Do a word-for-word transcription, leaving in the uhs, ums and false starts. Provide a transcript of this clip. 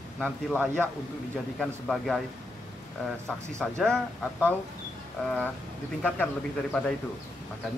Nanti layak untuk dijadikan sebagai eh, saksi saja atau eh, ditingkatkan lebih daripada itu. Makanya.